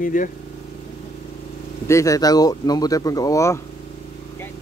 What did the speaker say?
Dia. Nanti saya taruh nombor telefon kat bawah.